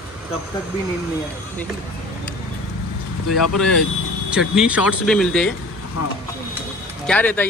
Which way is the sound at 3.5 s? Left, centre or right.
Centre.